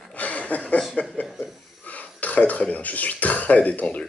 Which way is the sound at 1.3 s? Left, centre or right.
Centre.